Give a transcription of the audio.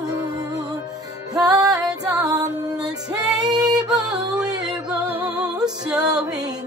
Cards on the table, we're both showing.